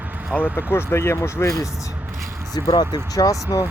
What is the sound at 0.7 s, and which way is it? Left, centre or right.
Speech, left.